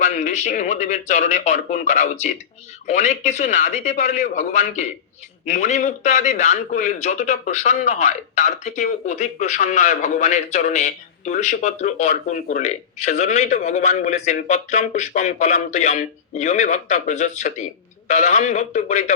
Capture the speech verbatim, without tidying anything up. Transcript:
নৃসিংহদেবের চরণে অর্পণ করা উচিত। অনেক কিছু না দিতে পারলেও ভগবানকে মণিমুক্তা আদি দান করলে যতটা প্রসন্ন হয়, তার থেকেও অধিক প্রসন্ন হয় ভগবানের চরণে তুলসীপত্র অর্পণ করলে। সেজন্যই তো ভগবান বলেছেন, পত্রম পুষ্পম ফলম তুয়ম ইয়মে ভক্তা প্রযচ্ছতি তদহম ভক্ত পরিত।